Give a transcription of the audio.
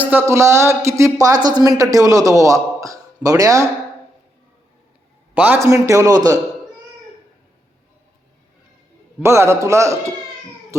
तुला किती 5च मिनिटं ठेवलं होतं बाबा बबड्या, 5 मिनिट ठेवलं होतं. बघ आता तुला.